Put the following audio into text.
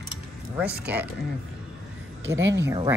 Risk it and get in here, right?